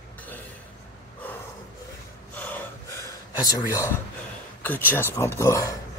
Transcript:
That's a real good chest pump though.